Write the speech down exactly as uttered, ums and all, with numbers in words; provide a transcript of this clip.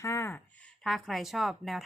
ห้า ถ้าใครชอบแนว